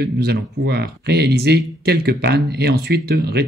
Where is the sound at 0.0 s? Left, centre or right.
Right.